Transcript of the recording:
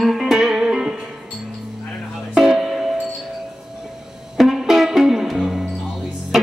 I don't know how they're still here.